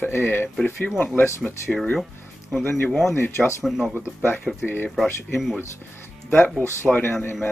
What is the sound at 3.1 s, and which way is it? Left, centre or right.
Speech, left.